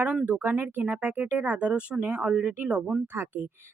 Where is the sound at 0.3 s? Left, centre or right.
Right.